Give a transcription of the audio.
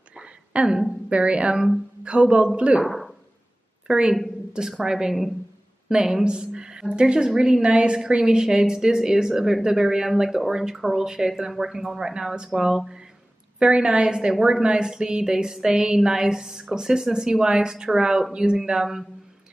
And Barry M Cobalt Blue. Very describing names. They're just really nice creamy shades. This is the Barry M, like the orange coral shade that I'm working on right now as well. Very nice, they work nicely, they stay nice consistency-wise throughout using them.